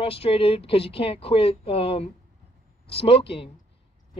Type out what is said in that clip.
Frustrated because you can't quit smoking.